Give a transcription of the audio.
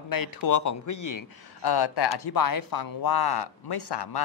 ในทัวร์ของผู้หญิงแต่อธิบายให้ฟังว่าไม่สามารถ